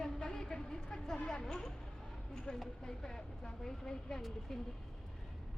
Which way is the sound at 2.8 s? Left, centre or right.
Centre.